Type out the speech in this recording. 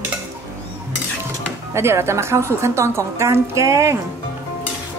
แล้วเดี๋ยวเราจะมาเข้าสู่ขั้นตอนของการแกง